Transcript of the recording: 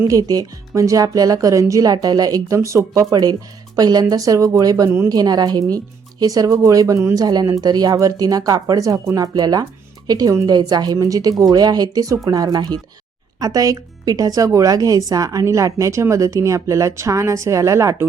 घेते, म्हणजे आपल्याला करंजी लाटायला एकदम सोपं पडेल. पहिल्यांदा सर्व गोळे बनवून घेणार आहे मी. हे सर्व गोळे बनवून झाल्यानंतर यावरती ना कापड झाकून आपल्याला हे ठेवून द्यायचं आहे, म्हणजे ते गोळे आहेत ते सुकणार नाहीत. आता एक पिठाचा गोळा घ्यायचा आणि लाटण्याच्या मदतीने आपल्याला छान असं याला लाटून.